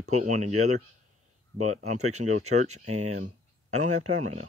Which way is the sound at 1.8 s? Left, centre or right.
Right.